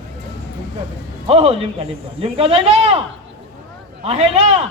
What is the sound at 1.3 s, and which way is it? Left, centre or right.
Speech, right.